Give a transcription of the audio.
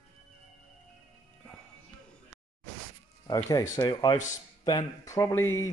Okay, so I've spent probably